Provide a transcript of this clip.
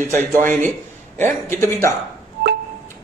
Saya join ni, kita minta.